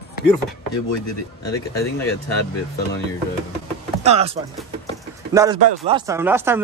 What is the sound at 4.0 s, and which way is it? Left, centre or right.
Speech, centre.